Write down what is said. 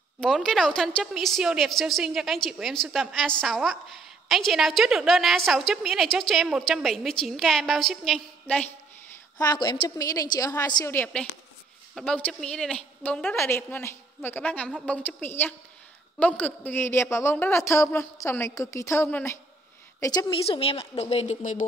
Bốn cái đầu thân chấp Mỹ siêu đẹp siêu xinh cho các anh chị của em sưu tầm A6 ạ. Anh chị nào chốt được đơn A6 chấp Mỹ này chốt cho em 179k bao ship nhanh. Đây, hoa của em chấp Mỹ đây anh chị ơi, hoa siêu đẹp đây. Mặt bông chấp Mỹ đây này, bông rất là đẹp luôn này. Mời các bác ngắm bông chấp Mỹ nhá. Bông cực kỳ đẹp và bông rất là thơm luôn, dòng này cực kỳ thơm luôn này. Để chấp Mỹ dùm em ạ, độ bền được 14.